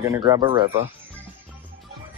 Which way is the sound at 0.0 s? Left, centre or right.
Centre.